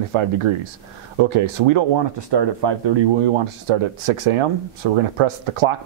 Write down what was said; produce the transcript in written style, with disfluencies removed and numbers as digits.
Degrees. Okay, so we don't want it to start at 5:30, we want it to start at 6 a.m. So we're going to press the clock.